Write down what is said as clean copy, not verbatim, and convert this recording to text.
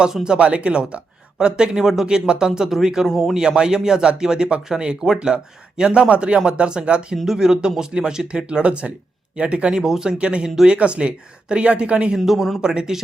पासूनचा बालेकिल्ला होता. प्रत्येक निवडणुकीत मतांचं ध्रुवीकरण होऊन MIM या जातीवादी पक्षाने एकवटलं. यंदा मात्र या मतदारसंघात हिंदू विरुद्ध मुस्लिम अशी थेट लढत झाली. या ठिकाणी बहुसंख्येने हिंदू एक असले तरी या ठिकाणी हिंदू म्हणून प्रणिती.